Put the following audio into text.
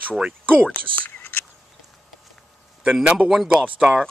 Troy. Gorgeous. The #1 golf star.